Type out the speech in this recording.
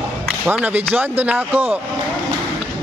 Ma'am, nabidyoan to na ako.